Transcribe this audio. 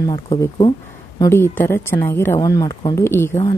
ಮಾಡ್ಕೋಬೇಕು. ನೋಡಿ, ಈ ಥರ ಚೆನ್ನಾಗಿ ರೌಂಡ್ ಮಾಡಿಕೊಂಡು ಈಗ.